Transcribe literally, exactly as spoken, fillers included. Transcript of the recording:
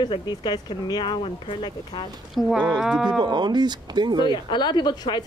Like these guys can meow and purr like a cat. Wow. Oh, do people own these things? So yeah, a lot of people try to.